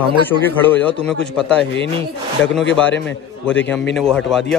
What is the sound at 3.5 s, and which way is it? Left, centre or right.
A man's voice, centre.